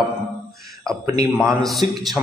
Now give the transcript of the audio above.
अपनी मानसिक।